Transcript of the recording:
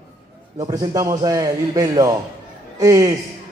Lo presentamos a él, Il Bello. Es.